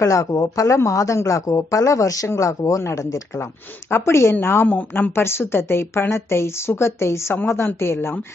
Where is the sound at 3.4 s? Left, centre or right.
Left.